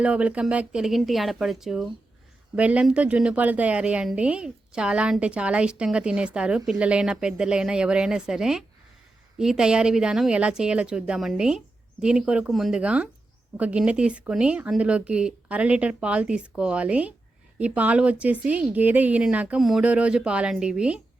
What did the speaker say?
Hello, welcome back తెలుగింటి ఆడపడుచు. బెల్లంతో జున్నుపాలు తయారీ అండి. చాలా అంటే చాలా ఇష్టంగా తినేస్తారు పిల్లలైనా పెద్దలైనా ఎవరైనా సరే. ఈ తయారీ విధానం ఎలా చేయాలో చూద్దామండి. దీని కొరకు ముందుగా ఒక గిన్నె తీసుకొని అందులోకి అర లీటర్ పాలు తీసుకోవాలి. ఈ పాలు వచ్చేసి గేదె ఈనినాక మూడో రోజు పాలండి ఇవి.